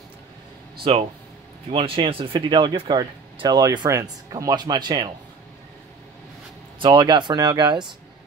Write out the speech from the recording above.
So, if you want a chance at a $50 gift card, tell all your friends. Come watch my channel. That's all I got for now, guys.